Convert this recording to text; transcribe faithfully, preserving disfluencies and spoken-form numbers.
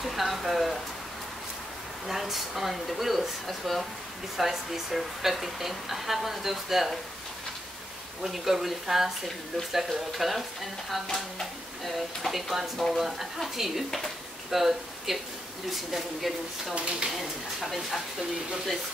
To have uh, lights on the wheels as well, besides this reflective thing. I have one of those that when you go really fast it looks like a lot of colors, and I have one, uh, a big one, small one. I've had a few, but keep losing them and getting stolen, and I haven't actually replaced.